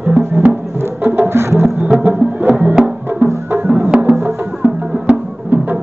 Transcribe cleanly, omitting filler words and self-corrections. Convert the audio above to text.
(no speech)